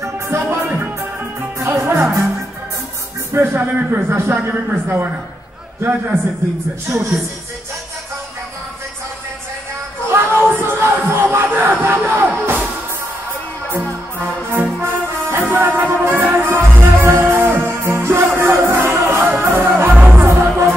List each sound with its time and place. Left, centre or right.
0.0 s music: right
0.7 s music: right
3.3 s a man's voice: right
10.0 s music: right
13.7 s music: right
20.0 s music: centre
20.2 s music: right